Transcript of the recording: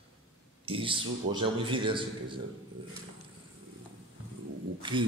E isso hoje é uma evidência, quer dizer, o que